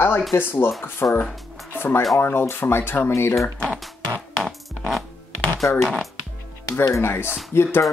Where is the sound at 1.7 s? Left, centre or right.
Left.